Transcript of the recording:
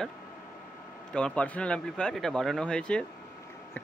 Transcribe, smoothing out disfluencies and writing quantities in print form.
তো আমার personal amplifier, এটা বানানো হয়েছে।